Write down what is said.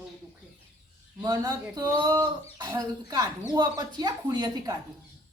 દુખે. મને તો કાઢવું હોય પછી આ ખૂણીએથી કાઢવું.